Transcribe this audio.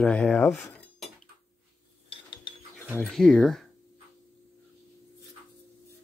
I have right here.